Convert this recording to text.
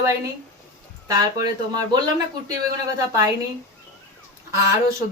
পাইনি। তারপরে তোমার বললাম না কুর্তি বেগুনের কথা, পাইনি। আরও।